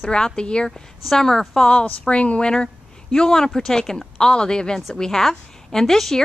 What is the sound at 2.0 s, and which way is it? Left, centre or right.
A woman's voice, left.